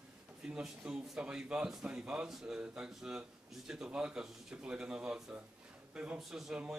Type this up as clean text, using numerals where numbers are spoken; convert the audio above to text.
Film nosi tytuł Wstawaj i wstań i walcz, także życie to walka, że życie polega na walce. Powiem wam szczerze, że moje